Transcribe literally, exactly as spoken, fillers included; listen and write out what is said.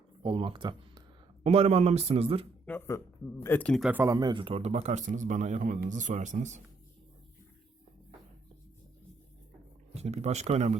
Olmakta. Umarım anlamışsınızdır. Etkinlikler falan mevcut orada. Bakarsınız, bana yapamadığınızı sorarsınız. Şimdi bir başka önemli